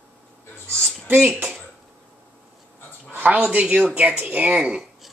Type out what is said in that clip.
Speak! How did you get in?